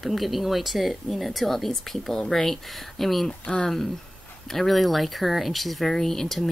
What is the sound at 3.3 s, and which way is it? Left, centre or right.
Speech, left.